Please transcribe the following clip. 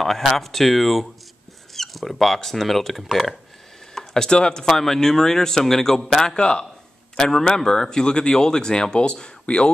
I have to put a box in the middle to compare. I still have to find my numerator, so I'm going to go back up. And remember, if you look at the old examples, we always